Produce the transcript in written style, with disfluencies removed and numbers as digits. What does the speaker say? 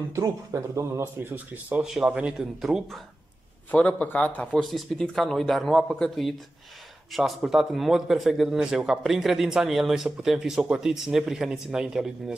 Un trup pentru Domnul nostru Iisus Hristos și El a venit în trup, fără păcat, a fost ispitit ca noi, dar nu a păcătuit și a ascultat în mod perfect de Dumnezeu, ca prin credința în El noi să putem fi socotiți neprihăniți înaintea lui Dumnezeu.